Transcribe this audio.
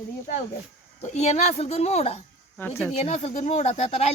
তো ইয়ে না আসল গুণ মোড়া, বুঝলি, ইয়ে না আসল গুণ মোড়া তারা।